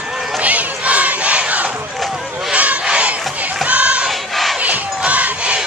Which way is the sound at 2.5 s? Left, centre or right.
Right.